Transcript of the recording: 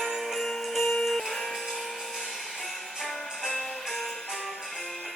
(no speech)